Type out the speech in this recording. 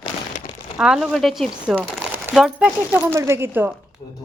ಆಲೂಗಡ್ಡೆ ಚಿಪ್ಸು ದೊಡ್ಡ ಪ್ಯಾಕೆಟ್ ತೊಗೊಂಡ್ಬಿಡ್ಬೇಕಿತ್ತು.